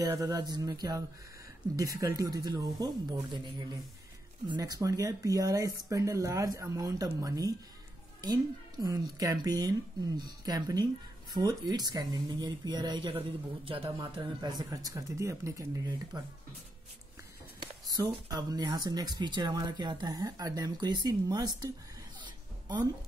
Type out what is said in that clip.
जाता था, जिसमें क्या डिफिकल्टी होती थी लोगों को वोट देने के लिए। नेक्स्ट पॉइंट क्या है, PRI spend a large amount of money in campaigning for its candidate. यानी PRI क्या करती थी, बहुत ज्यादा मात्रा में पैसे खर्च करती थी अपने कैंडिडेट पर। सो अब यहाँ से नेक्स्ट फीचर हमारा क्या आता है, a democracy must on।